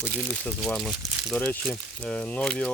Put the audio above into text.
Поділюся з вами. До речі, нові.